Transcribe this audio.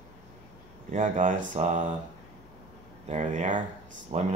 Yeah, guys, there they are. Let me